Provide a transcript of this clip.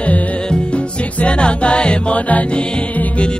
Succès na ngai emonani.